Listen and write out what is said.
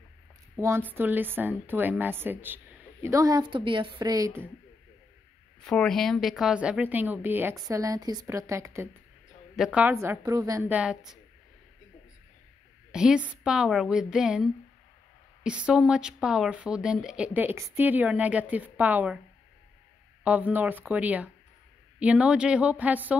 Wants to listen to a message. You don't have to be afraid for him because everything will be excellent. He's protected. The cards are proven that his power within is so much powerful than the exterior negative power of North Korea. You know, J-Hope has so